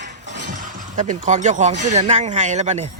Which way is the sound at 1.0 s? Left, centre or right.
Right.